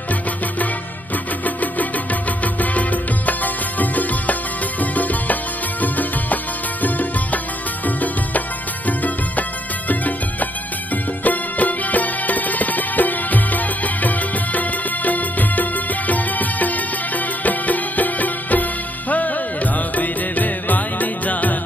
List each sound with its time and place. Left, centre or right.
1.4 s music: left